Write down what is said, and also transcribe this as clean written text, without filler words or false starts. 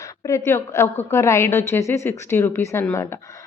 ప్రతి ఒక్కొక్క రైడ్ వచ్చేసి 60 రూపీస్ అనమాట.